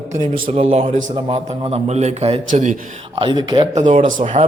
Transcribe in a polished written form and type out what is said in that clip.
നബി സല്ലല്ലാഹു അലൈഹി വസല്ലം തങ്ങൾ നമ്മളിലേക്ക് അയച്ചത്. ഇത് കേട്ടതോടെ.